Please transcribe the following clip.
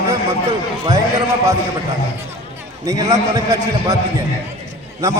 மக்கள் பயங்கரமாக பாதிக்கப்பட்டாங்க. நீங்கள்லாம் தொலைக்காட்சியில் பார்த்தீங்க. நம்ம.